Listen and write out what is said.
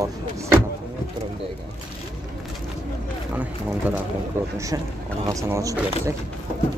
Turibdi ekan. Mana yon tarafdan ko'rinishi, orqasini ochib ko'rsak.